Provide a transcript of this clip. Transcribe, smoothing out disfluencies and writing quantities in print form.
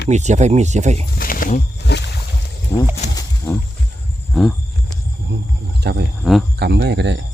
มีดเสียบไว้ มีดเสียบไว้ จับไว้ กำเลยก็ได้